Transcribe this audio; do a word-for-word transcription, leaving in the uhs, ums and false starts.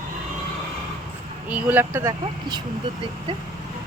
এই গোলাপটা দেখো কি সুন্দর দেখতে।